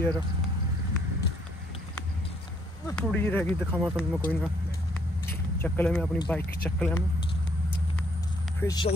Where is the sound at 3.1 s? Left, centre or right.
Centre.